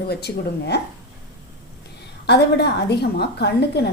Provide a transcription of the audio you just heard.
வச்சு கொடுங்க. அதை விட அதிகமாக கண்ணுக்கு.